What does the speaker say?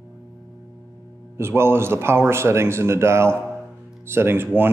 as well as the power settings in the dial, settings 1